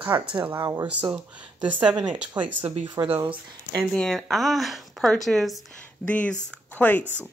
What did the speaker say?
Cocktail hour. So the 7-inch plates will be for those. And then I purchased these plates.